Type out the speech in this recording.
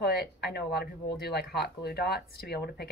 I know a lot of people will do like hot glue dots to be able to pick